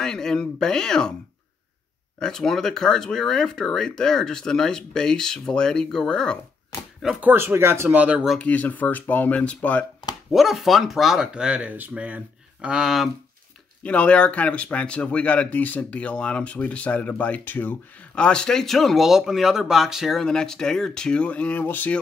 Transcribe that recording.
And bam! That's one of the cards we were after right there. Just a nice base Vladdy Guerrero. And of course, we got some other rookies and first Bowmans, but what a fun product that is, man. You know, they are kind of expensive. We got a decent deal on them, so we decided to buy two. Stay tuned. We'll open the other box here in the next day or two, and we'll see.